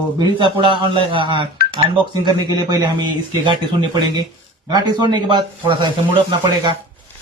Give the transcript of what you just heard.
भेळीचा पुड़ा online unboxing करने के लिए पहले हमें इसके गांठे सोड़ने पड़ेंगे। गांठे सोड़ने के बाद थोड़ा सा ऐसा मुड़पना पड़ेगा।